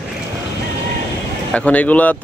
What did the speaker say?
এখন এগুলা।